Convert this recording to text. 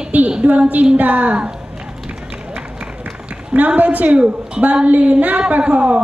ติดวงจินดา Number 2 บรรลือนาคประคอง